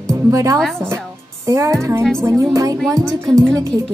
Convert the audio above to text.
But also, there are times when you might want to communicate.